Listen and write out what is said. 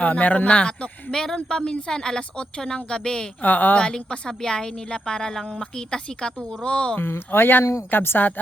Meron na. Kumakatok. Meron pa minsan alas 8 ng gabi. Oo. Galing pa sa biyahe nila para lang makita si Katuro. O yan, kabsat.